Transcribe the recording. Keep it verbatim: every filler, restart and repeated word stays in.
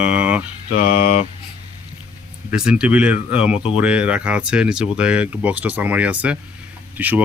একটা ড্রেসিং টেবিলের মতো করে রাখা আছে। নিচে বোধহয় একটু বক্সটা আলমারি আছে, টিস্যু।